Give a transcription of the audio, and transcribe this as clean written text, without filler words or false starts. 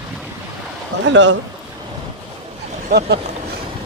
Hello.